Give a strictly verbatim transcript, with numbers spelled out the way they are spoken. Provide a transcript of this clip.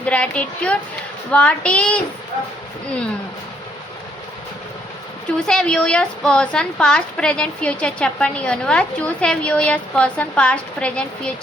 Gratitude. What is చూసే viewers person past, present, future చెప్పండి universe. చూసే viewers person past, present, future.